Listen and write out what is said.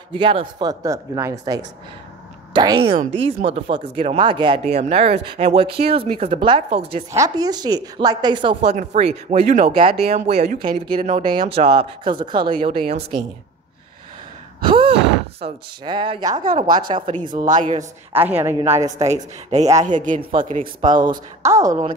You got us fucked up, United States. Damn, these motherfuckers get on my goddamn nerves. And what kills me, because the black folks just happy as shit, like they so fucking free. When you know goddamn well you can't even get a no damn job because the color of your damn skin. So, child, y'all gotta watch out for these liars out here in the United States. They out here getting fucking exposed all on the